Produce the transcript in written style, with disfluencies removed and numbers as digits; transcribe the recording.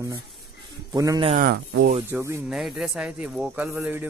पूनम ने हाँ वो जो भी नई ड्रेस आई थी वो कल वाले वीडियो।